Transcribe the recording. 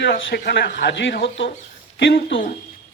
সেখানে হাজির হতো, কিন্তু।